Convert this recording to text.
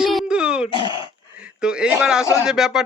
সুন্দর। তো এইবার আসল যে ব্যাপার।